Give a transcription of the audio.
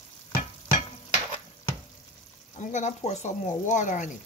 I'm gonna pour some more water on it.